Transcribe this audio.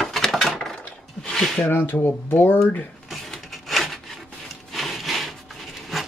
Let's get that onto a board.